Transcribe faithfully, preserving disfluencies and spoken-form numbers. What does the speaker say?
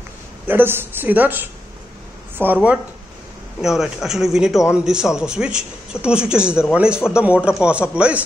Let us see that forward. All right, actually we need to on this also switch. So two switches is there. One is for the motor power supplies.